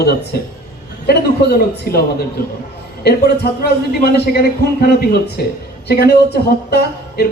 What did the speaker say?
যাচ্ছে, এটা দুঃখজনক ছিল আমাদের জন্য। এরপরে ছাত্র রাজনীতি মানে সেখানে খুন খারাপি হচ্ছে, সেখানে হচ্ছে হত্যা।